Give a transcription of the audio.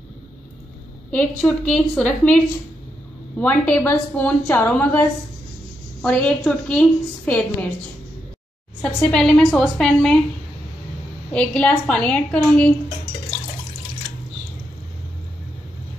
1 चुटकी सुरख मिर्च, 1 टेबलस्पून चारों मगज़ और 1 चुटकी सफ़ेद मिर्च। सबसे पहले मैं सॉस पैन में 1 गिलास पानी ऐड करूँगी।